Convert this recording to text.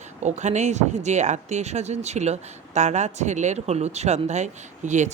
ওখানেই যে আত্মীয় স্বজন ছিল তারা ছেলের হলুদ সন্ধ্যায় গিয়েছে।